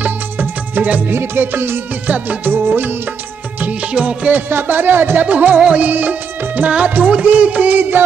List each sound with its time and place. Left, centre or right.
0.0 s music: right
1.1 s speech: right
3.9 s music: right
4.3 s speech: right
5.2 s music: right